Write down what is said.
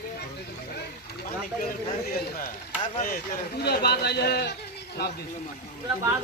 পুরা বাদ আইলে।